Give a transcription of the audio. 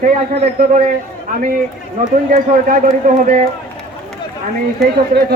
সেই আশা ব্যক্ত করে আমি নতুন যে সরকার গঠিত হবে, আমি সেই সরকারের।